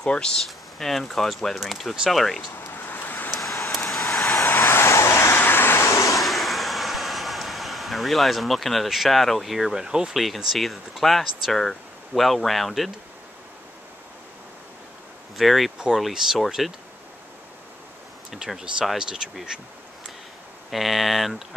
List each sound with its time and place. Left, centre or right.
0.0 s speech: centre
2.5 s vehicle: left
3.3 s vehicle: centre
4.4 s vehicle: left
5.4 s vehicle: left
5.8 s vehicle: left
6.1 s vehicle: centre
10.1 s speech: centre
15.3 s speech: centre
18.3 s speech: centre
20.7 s speech: centre